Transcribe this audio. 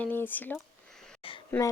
নিয়েছিল।